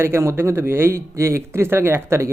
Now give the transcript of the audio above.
তারিখের মধ্যে কিন্তু এই যে 31 তারিখে 1 তারিখ।